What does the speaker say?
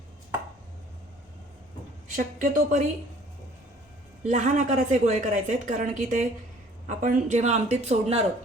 शक्यतोपरी लहान आकाराचे गोळे करायचे आहेत, कारण की ते आपण जेव्हा आमटीत सोडणार आहोत.